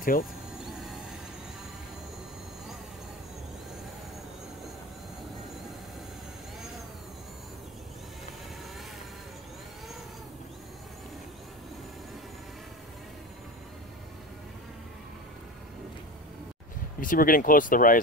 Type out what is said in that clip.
Tilt. You see we're getting close to the riser.